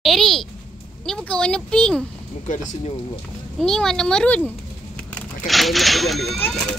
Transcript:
Eric, ni bukan warna pink. Muka ada senyum. Ni warna maroon. Akak kalau nak boleh ambil.